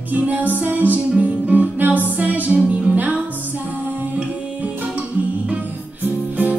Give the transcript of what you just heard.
Que não seja mim, não seja mim, não sei.